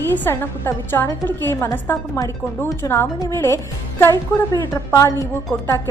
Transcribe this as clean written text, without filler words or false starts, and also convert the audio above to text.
ಸಣ್ಣ ಪುಟ್ಟ ವಿಚಾರಗಳಿಗೆ ಮನಸ್ತಾಪ ಮಾಡಿಕೊಂಡು ಚುನಾವಣೆ ವೇಳೆ ಕೈ ಕೊಡಬೇಡ್ರಪ್ಪ. ನೀವು ಕೊಟ್ಟ.